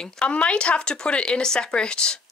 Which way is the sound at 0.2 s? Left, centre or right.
Left.